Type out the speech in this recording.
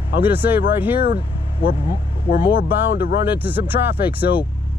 I'm gonna say right here, we're more bound to run into some traffic, so.